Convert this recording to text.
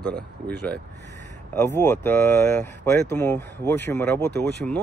Уезжает. Вот, поэтому, в общем, работы очень много.